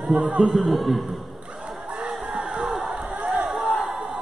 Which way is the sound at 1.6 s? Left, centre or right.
Right.